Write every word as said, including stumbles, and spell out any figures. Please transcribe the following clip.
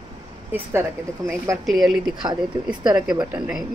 इस तरह के। देखो मैं एक बार क्लियरली दिखा देती हूँ, इस तरह के बटन रहेंगे।